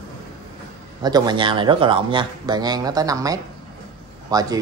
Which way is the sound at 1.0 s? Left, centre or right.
Centre.